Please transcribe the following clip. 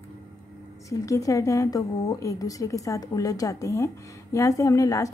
Silkie thread हैं तो वो एक दूसरे के साथ उलझ जाते हैं। यहाँ से हमने लास्ट।